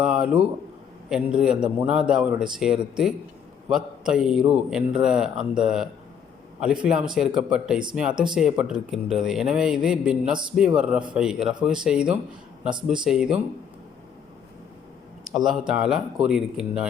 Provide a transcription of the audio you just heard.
என்று அந்த முனாதாவோடு சேர்த்து வத்தைரு என்ற அந்த அலிஃப்லாம் சேர்க்கப்பட்ட இஸ்மே அத்தஃப் செய்யப்பட்டிருக்கின்றது. எனவே இது பின் நஸ்பி வர் ரஃபை, ரஃபு செய்தும் நஸ்பு செய்தும் அல்லாஹு தாலா கூறியிருக்கின்றான்.